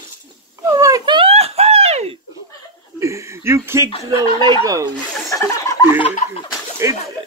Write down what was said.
Oh my god! You kicked the Legos. It's.